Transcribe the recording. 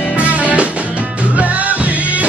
Let me.